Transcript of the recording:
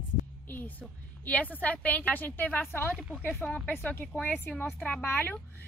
Isso. E essa serpente, a gente teve a sorte porque foi uma pessoa que conhecia o nosso trabalho.